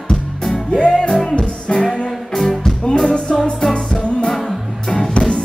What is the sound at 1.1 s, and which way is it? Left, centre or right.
Music, centre.